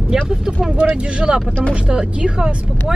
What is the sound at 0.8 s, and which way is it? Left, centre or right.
Speech, right.